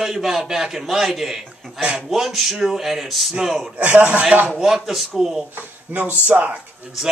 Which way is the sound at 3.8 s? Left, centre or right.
Right.